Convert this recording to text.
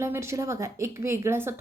मिरचीला बघा एक वेगळा असा.